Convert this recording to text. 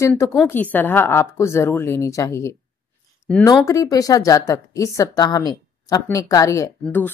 चिंतकों की सलाह आपको जरूर लेनी चाहिए। नौकरी पेशा जातक इस सप्ताह में अपने कार्य दूसरों